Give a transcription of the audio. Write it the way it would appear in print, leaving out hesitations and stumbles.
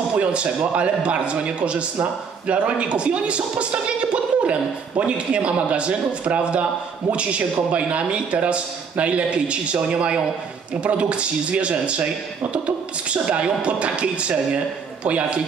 Kupującego, ale bardzo niekorzystna dla rolników. I oni są postawieni pod murem, bo nikt nie ma magazynów, prawda? Muci się kombajnami. Teraz najlepiej ci, co nie mają produkcji zwierzęcej, no to sprzedają po takiej cenie, po jakiej.